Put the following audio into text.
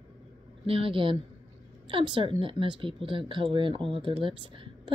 Now again, I'm certain that most people don't color in all of their lips, but